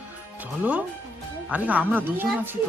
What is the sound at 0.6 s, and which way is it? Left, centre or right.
Speech, centre.